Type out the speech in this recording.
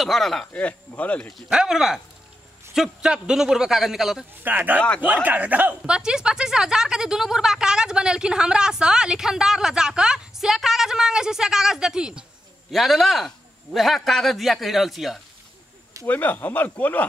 भरल है। ए भरल है की? ए बुढ़बा चुपचाप दुनू बुढ़बा कागज निकालो त। कागज कोन कागज हौ? 25-25 हजार के जे दुनू बुढ़बा कागज बनेलखिन हमरा से लिखनदार ल जाके से कागज मांगे छै, से कागज देथिन। याद है ना वएह कागज दिया कहि रहल छियै। ओहिमे हमर कोनो।